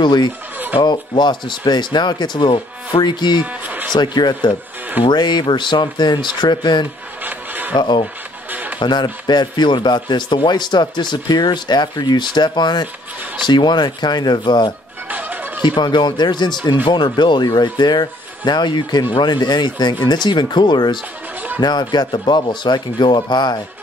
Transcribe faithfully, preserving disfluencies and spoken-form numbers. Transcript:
Truly, oh, lost in space. Now it gets a little freaky. It's like you're at the rave or something. It's tripping. Uh-oh. I'm not a bad feeling about this. The white stuff disappears after you step on it, so you want to kind of uh, keep on going. There's in invulnerability right there. Now you can run into anything, and that's even cooler is now I've got the bubble, so I can go up high.